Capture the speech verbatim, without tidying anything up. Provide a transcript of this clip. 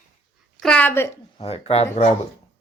Crab. അതെ, crab crab.